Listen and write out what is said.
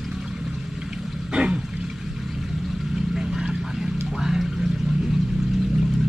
Neng arep panen. Wah.